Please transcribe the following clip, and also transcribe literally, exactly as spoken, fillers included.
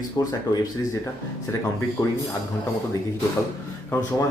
Force একটা web series যেটা, সেটা কমপ্লিট করিনি, আধ ঘন্টা মতো দেখেছি টোটাল, কারণ সময়।